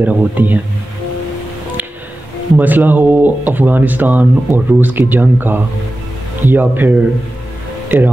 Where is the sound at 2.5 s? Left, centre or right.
Right.